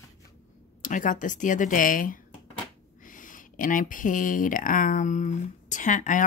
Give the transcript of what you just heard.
I got this the other day, and I paid 10. I